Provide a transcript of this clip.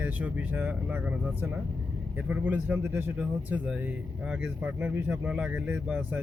এসেও ভিসা লাগানো যাচ্ছে না। এরপরে বলেছিলাম যেটা, সেটা হচ্ছে যে আগে পার্টনার ভিসা আপনার লাগাইলে বা।